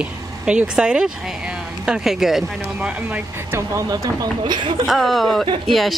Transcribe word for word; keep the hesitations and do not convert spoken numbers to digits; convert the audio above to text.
Are you excited? I am. Okay, good. I know, I'm, I'm like, don't fall in love, don't fall in love. Oh, yeah.